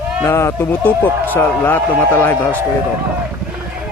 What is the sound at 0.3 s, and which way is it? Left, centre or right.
Speech, left.